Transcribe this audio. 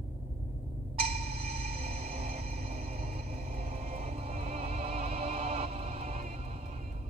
(no speech)